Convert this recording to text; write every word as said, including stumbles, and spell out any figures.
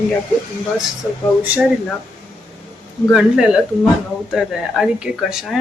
ಯಾಕೋ ತುಂಬ ಸ್ವಲ್ಪ ಹುಷಾರಿಲ್ಲ, ಗಂಟ್ಲೆಲ್ಲ ತುಂಬ ನೋವ್ತಾ ಇದೆ. ಅದಕ್ಕೆ ಕಷಾಯ.